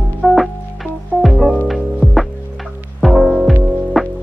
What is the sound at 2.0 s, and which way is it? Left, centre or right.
Music, left.